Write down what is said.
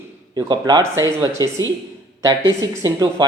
ఈ యొక్క plot size వచ్చేసి 36 ఇంటూ.